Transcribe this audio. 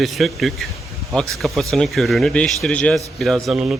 Söktük. Aks kafasının körüğünü değiştireceğiz. Birazdan onu